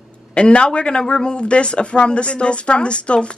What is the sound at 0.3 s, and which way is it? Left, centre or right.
Speech, left.